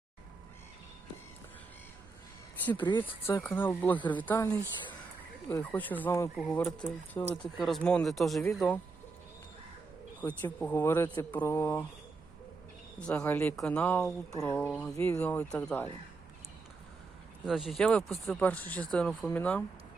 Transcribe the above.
Всім привіт, це канал Блогер Віталій. Хочу з вами поговорити, це таке розмовне теж відео. Хотів поговорити про взагалі канал, про відео і так далі. Значить, я випустив першу частину Фоміна.